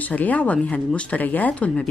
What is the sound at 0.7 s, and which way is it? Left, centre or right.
Speech, left.